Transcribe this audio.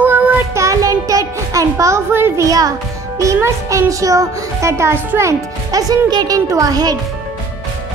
However talented and powerful we are, we must ensure that our strength doesn't get into our head.